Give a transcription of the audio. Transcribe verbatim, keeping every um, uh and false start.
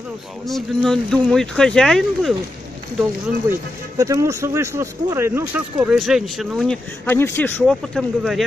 Ну, ну, думают, хозяин был, должен быть. Потому что вышла скорая, ну, со скорой женщина, у них, они все шепотом говорят.